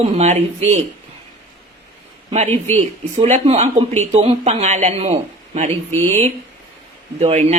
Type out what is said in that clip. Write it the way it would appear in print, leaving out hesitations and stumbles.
Marivic. Marivic, isulat mo ang kumpletong pangalan mo. Marivic Dorna.